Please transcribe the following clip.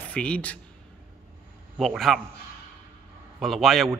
Feed, what would happen? Well, the wire would